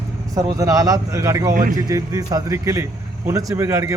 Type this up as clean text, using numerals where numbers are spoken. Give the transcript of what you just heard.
सर्वजण आलात, गाडगेबाबांची जयंती साजरी केली. पुनश्च मी गाडगे.